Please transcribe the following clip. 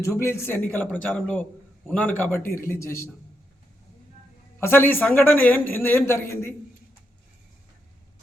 జూబ్లీహిల్స్ ఎన్నికల ప్రచారంలో ఉన్నాను కాబట్టి రిలీజ్ చేసిన. అసలు ఈ సంఘటన ఏం జరిగింది?